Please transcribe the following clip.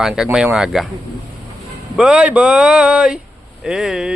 Kag mayong aga. Bye-bye! Eh.